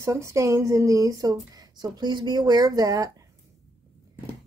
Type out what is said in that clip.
Some stains in these, so please be aware of that.